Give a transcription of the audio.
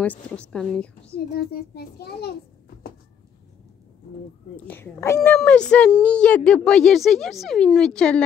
Nuestros canijos. Los especiales. Ay, nada más esa niña, qué payasa, ya se vino a echar la